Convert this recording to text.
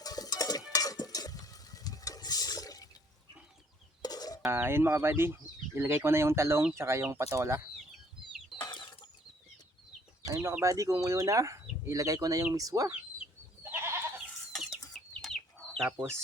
Ayun mga buddy, ilagay ko na yung talong tsaka yung patola. Ayun mga buddy, kumulo na. Ilagay ko na yung miswa. Tapos